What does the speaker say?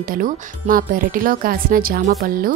మా పెరటిలో కాసిన జామ పళ్ళు.